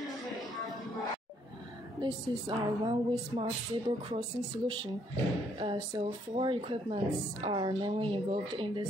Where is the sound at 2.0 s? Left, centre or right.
Centre.